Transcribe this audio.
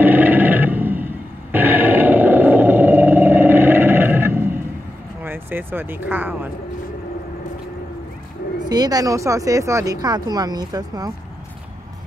Alright, say สวัสดีค่ะก่อน See, dinosaur say สวัสดีค่ะ to mommy just now.